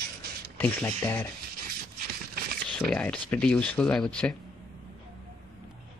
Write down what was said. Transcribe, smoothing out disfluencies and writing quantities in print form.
things like that. So yeah, it's pretty useful, I would say.